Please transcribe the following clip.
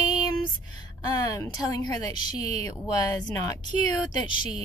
Names, telling her that she was not cute, that she